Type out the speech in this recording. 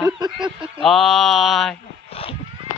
ໂອ້ຍ.